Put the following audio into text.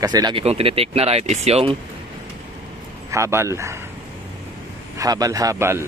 Kasi lagi kong tinitake na ride is yung habal. Habal-habal.